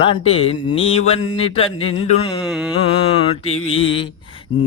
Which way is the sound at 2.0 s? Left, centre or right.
Centre.